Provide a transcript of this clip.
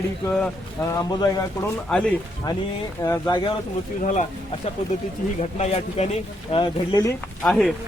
अंबाजोगाईकडून आली आणि जागेवरच मृत्यू झाला. अशा पद्धतीची ही घटना या ठिकाणी घडलेली आहे.